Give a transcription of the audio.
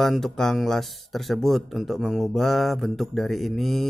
Tukang las tersebut untuk mengubah bentuk dari ini.